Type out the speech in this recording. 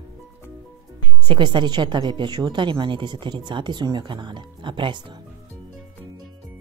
Se questa ricetta vi è piaciuta, rimanete sintonizzati sul mio canale. A presto!